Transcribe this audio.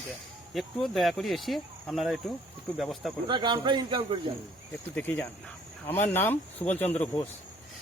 একটু দয়া করে এসে আপনারা একটু একটু ব্যবস্থা করুন, একটু দেখে যান। আমার নাম সুবলচন্দ্র ঘোষ।